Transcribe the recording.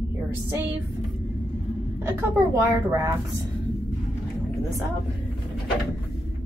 Your safe, a couple of wired racks. I open this up.